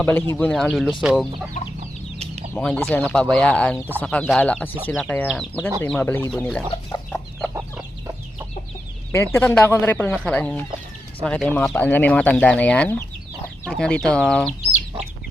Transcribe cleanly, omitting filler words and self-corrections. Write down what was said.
Balahibo nila ang lulusog. Mukhang hindi sila napabayaan. Tapos nakagala kasi sila kaya maganda rin yung mga balahibo nila. Pinagtatandaan ko na rin pala nakaraan yun. Tapos makita yung mga paa nila, may mga tanda na yan. Hindi nga dito.